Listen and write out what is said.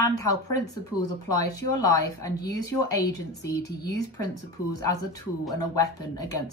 How principles apply to your life and use your agency to use principles as a tool and a weapon against